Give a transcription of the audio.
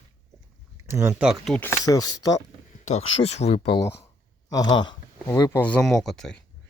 Так, тут все. Так, щось випало. Ага, випав замок оцей.